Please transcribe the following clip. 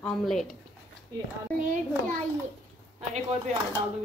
Omelette. चाहिए। एक और भी डाल दूंगी।